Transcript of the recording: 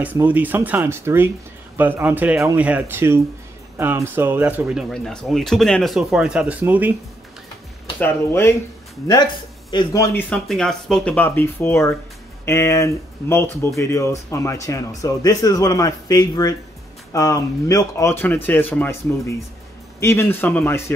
Smoothie, sometimes 3, but today I only had 2. So that's what we're doing right now. So only 2 bananas so far inside the smoothie. That's out of the way. Next is going to be something I spoke about before and multiple videos on my channel. So this is one of my favorite milk alternatives for my smoothies, even some of my cereal.